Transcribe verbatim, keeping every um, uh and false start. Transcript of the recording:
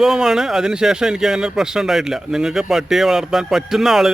അനുഭവമാണ്. അതിനുശേഷം എനിക്ക് അങ്ങനെ ഒരു പ്രശ്നം ഉണ്ടായിട്ടില്ല. നിങ്ങൾക്ക് പട്ടിയെ വളർത്താൻ പറ്റുന്ന ആളുകൾ.